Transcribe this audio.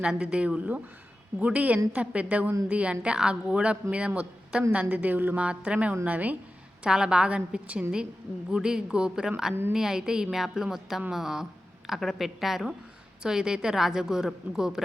నందిదేవుళ్ళు. గుడి ఎంత పెద్దగా ఉంది అంటే ఆ గోడ మీద మొత్తం నందిదేవుళ్ళు మాత్రమే ఉన్నవి. చాలా బాగా అనిపించింది. గుడి గోపురం అన్నీ అయితే ఈ మ్యాప్లో మొత్తం అక్కడ పెట్టారు. సో ఇదైతే గోపురం.